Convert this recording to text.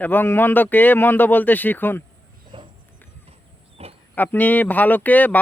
এবং মন্দকে মন্দ বলতে শিখুন। আপনি ভালোকে।